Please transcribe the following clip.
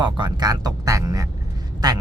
บอกก่อนการตกแต่งเนี่ย แต่ง